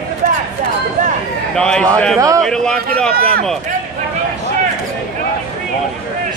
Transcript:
Nice, Emma. Way to lock it up, Emma.